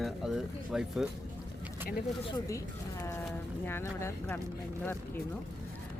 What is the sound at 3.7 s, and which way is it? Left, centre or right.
Speech, centre.